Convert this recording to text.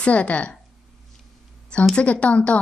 色的，从这个洞洞。